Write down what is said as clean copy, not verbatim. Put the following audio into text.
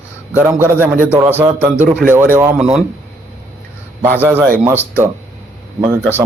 गरम करायचं आहे, म्हणजे थोडासा तंदुरी फ्लेवर यावा म्हणून भाजायचा आहे मस्त. मग कसा.